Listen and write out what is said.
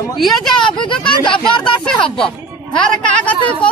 ଇଏ ଯେ ଅଭିଯୋଗ ଜବରଦସ୍ତି ହବ। କାହା।